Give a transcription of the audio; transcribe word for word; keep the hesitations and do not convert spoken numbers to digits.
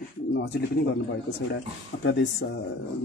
हजुरले पनि गर्नुभएको छ एउटा प्रदेश।